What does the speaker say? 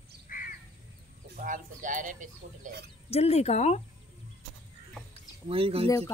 दुकान से जाए रहे बिस्कुट ले। जल्दी कहो। वहीं। ले।